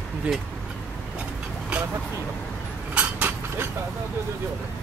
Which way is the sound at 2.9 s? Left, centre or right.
Right.